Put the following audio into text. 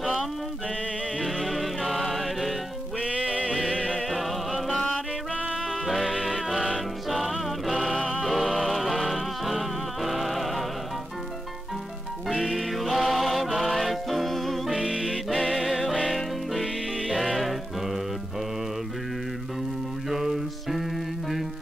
Someday, united with the mighty ransomed Lamb, the ransomed Lamb, we'll all rise to meet him in the air. Glad hallelujah singing.